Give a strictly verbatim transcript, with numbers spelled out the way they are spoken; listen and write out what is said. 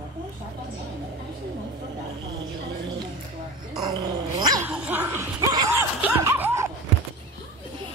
Or shop online at ashley home store dot com. Ashley Home Store.